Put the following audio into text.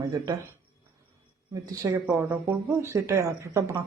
যেটা মেথি শাকের পরোটা করবো, সেটাই আটাটা।